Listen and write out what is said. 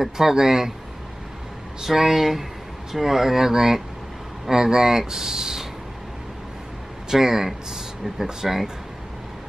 Program. So, against Giants, you can think.